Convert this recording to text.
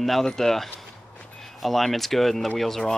Now that the alignment's good and the wheels are